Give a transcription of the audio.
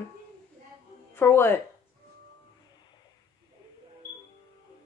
For what?